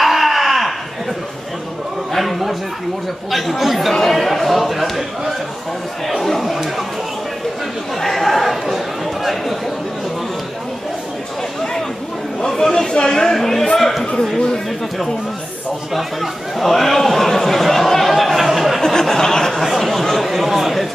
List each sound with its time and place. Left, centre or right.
0.0 s a sound: centre
2.1 s a man's voice: centre
6.0 s speech: centre
8.0 s speech: centre
12.4 s speech: centre
15.9 s speech: centre
18.1 s speech: centre
18.8 s speech: centre
19.6 s speech: centre
19.9 s speech: centre
20.2 s speech: centre